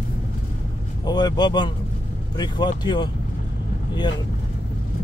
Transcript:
Ovo je Boban prihvatio jer